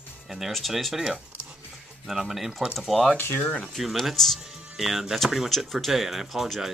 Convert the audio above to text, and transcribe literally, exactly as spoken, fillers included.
And there's today's video. And then I'm gonna import the vlog here in a few minutes, and that's pretty much it for today. And I apologize.